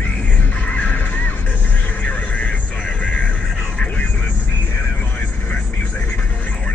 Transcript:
Caravan Saipan, blazing the CNMI's best music. Power.